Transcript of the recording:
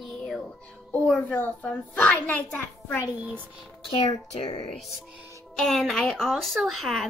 You Orville from Five Nights at Freddy's characters. And I also have